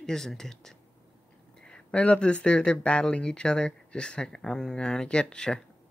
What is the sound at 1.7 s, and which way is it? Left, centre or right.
Speech, centre.